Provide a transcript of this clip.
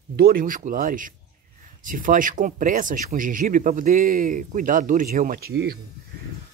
Dores musculares. Se faz compressas com gengibre para poder cuidar de dores de reumatismo.